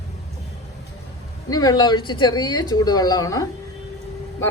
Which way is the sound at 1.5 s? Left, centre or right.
Centre.